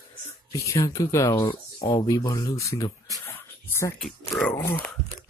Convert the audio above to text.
We can't go or we were losing a second, bro.